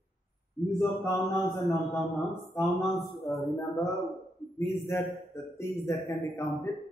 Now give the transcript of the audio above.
Use of count nouns and non-count nouns. Count nouns, remember, it means that the things that can be counted.